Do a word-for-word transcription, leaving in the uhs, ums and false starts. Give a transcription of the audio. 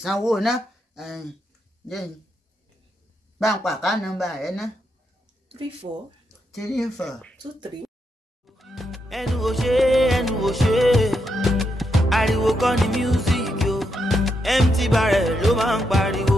Sanwó ná bá ń pa àká nọ́mbà rẹ ná. Three four. Three four. Two three. Ẹnu ò ṣe é, ẹnu ò ṣe é, ariwo kọ́ ni music o, empty barrel ló máa ń pariwo.